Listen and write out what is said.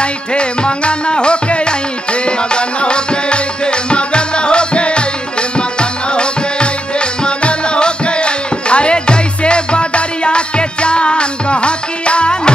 ऐठे मगन होके ऐठे। मगन होके ऐठे, मगन होके ऐठे, मगन होके ऐठे, मगन होके ऐठे। अरे जैसे बदरिया के चांद गहकिया।